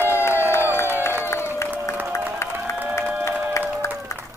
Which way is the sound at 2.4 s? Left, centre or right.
Left.